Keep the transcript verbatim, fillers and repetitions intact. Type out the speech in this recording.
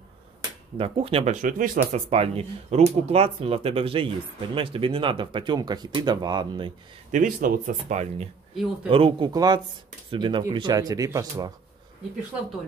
Да, кухня большая. От вийшла со спальні, руку клацнула, в тебе вже є. Понимаешь, тобі не надо в потемках іти до ванной. Ти вийшла от со спальні, І от руку клац собі на І- і в туалет включатель і пішла. Пішла. І пішла в туалет.